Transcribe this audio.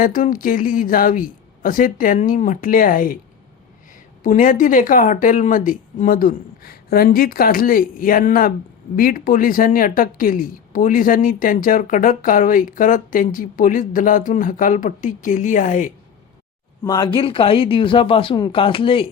जिल्ह्यातून केली जावी, असे त्यांनी म्हटले आहे. पुण्यातील एका हॉटेलमधून रणजित कासले यांना बीड पोलिसांनी अटक केली. पोलिसांनी त्यांच्यावर कडक कारवाई करत त्यांची पोलीस दलातून हकालपट्टी केली आहे. मागील काही दिवसापासून कासले.